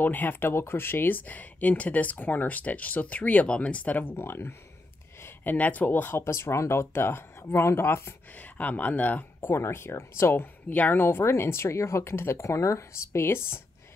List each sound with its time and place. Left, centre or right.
0.0 s speech: left
5.2 s speech: left
8.4 s speech: left
9.4 s speech: left